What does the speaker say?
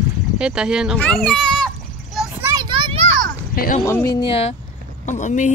Hetah hian awm awmi, hei awm awmi nia, awm awmi.